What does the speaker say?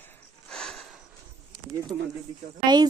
ये तो मंदिर दिखता था। गाइस।